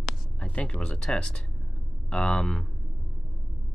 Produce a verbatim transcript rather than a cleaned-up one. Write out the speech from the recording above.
I think it was a test. Um.